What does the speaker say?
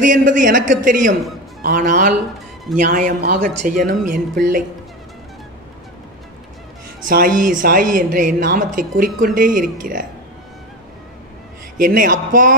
என்பது எனக்கு தெரியும். ஆனால் நியாயமாக செய்யணும் என் பிள்ளை. சாயி சாயி என்ற என் நாமத்தை கூறிக்கொண்டே இருக்கிறார். என்னை அப்பா.